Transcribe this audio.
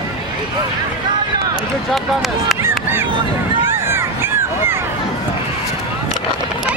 Good job, Thomas.